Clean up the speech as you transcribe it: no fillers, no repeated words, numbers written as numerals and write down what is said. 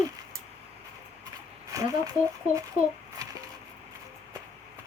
แล้วก็คลุกคลุกคลุก